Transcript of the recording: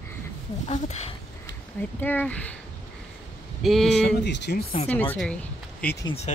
We're out right there. And some of these tombstones cemetery. Marked 1870.